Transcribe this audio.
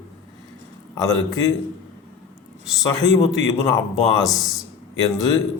அதற்கு ஸஹீபத்து இப்னு அப்பாஸ் என்று.